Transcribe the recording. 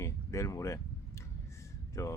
내일 모레 저.